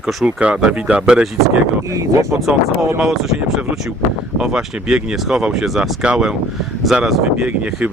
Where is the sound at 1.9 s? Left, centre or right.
Right.